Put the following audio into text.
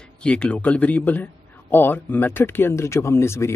ये एक local variable है और मेथड के अंदर जब हमने इस वेरिएबल